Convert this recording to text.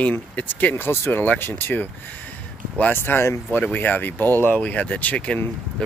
It's getting close to an election too. Last time, what did we have? Ebola. We had the chicken, the